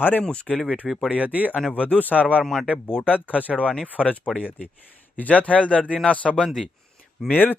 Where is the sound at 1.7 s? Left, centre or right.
Left.